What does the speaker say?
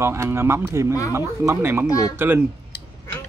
Con ăn mắm thêm nữa, mắm này mắm ruột cá linh.